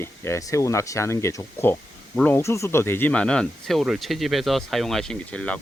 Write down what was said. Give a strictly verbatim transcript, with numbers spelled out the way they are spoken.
예, 새우 낚시하는 게 좋고, 물론 옥수수도 되지만은 새우를 채집해서 사용하시는 게 제일 낫고.